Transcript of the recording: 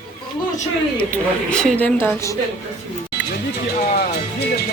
Лучше. Все, йдемо далі.